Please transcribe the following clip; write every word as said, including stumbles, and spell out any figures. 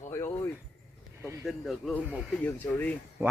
Ôi ôi, không tin được luôn, một cái vườn sầu riêng.